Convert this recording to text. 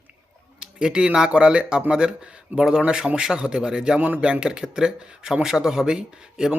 এটি না করালে আপনাদের বড় ধরনের সমস্যা হতে পারে। যেমন ব্যাংকের ক্ষেত্রে সমস্যা তো হবেই এবং।